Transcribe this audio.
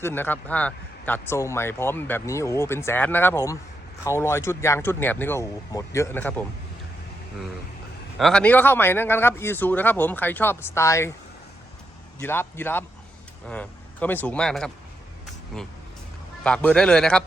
ขึ้นนะครับ ถ้าจัดทรงใหม่พร้อมแบบนี้โอ้โหเป็นแสนนะครับผมเขาลอยชุดยางชุดแหนบนี่ก็โอ้โหหมดเยอะนะครับผม คันนี้ก็เข้าใหม่เหมือนกันครับอีซูนะครับผมใครชอบสไตล์ ยีราฟยีราฟ ก็ไม่สูงมากนะครับ นี่ ฝากเบอร์ได้เลยนะครับ